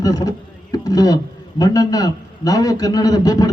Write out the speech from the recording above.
ಒಂದು ಮಣ್ಣನ್ನ ನಾವು ಕನ್ನಡದ ಭೂಪಟ.